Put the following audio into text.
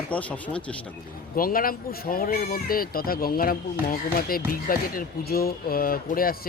করার সবসময় চেষ্টা করি। গঙ্গারামপুর শহরের মধ্যে তথা গঙ্গারামপুর মহকুমাতে বিগ বাজেটের পুজো করে আসছে।